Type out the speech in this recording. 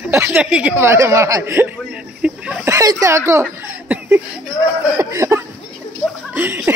দেখি কে পারে মারায়। এই দেখো।